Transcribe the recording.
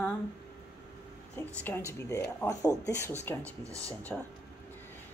I think it's going to be there. I thought this was going to be the center.